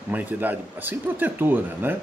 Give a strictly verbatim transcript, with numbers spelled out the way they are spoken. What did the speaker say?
Uma entidade assim protetora, né?